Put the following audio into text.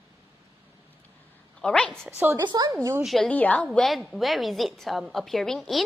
Alright, so this one usually, where is it appearing in?